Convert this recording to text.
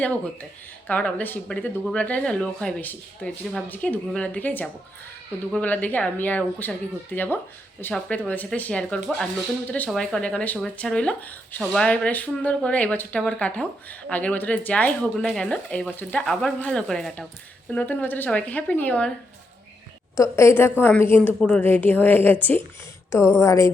যাবো ঘুরতে, কারণ আমাদের শিববাড়িতে দুপুরবেলাটায় না লোক হয় বেশি, তো এর জন্য ভাবছি কি দুপুরবেলার দিকেই যাবো। তো দুপুরবেলার দিকে আমি আর অঙ্কুশ আর কি ঘুরতে যাবো। তো সবটাই তোমাদের সাথে শেয়ার করবো। আর নতুন বছরে সবাইকে অনেক অনেক শুভেচ্ছা রইলো। সবাই মানে সুন্দর করে এই বছরটা আবার কাটাও, আগের বছরে যাই হোক না কেন এই বছরটা আবার ভালো করে কাটাও। তো নতুন বছরে সবাইকে happy new year. তো এই দেখো আমি কিন্তু পুরো রেডি হয়ে গেছি। তো আর এই।